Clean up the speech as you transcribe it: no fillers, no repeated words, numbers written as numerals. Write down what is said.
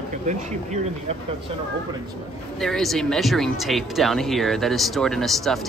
And then she appeared in the Epcot Center opening special. There is a measuring tape down here that is stored in a stuffed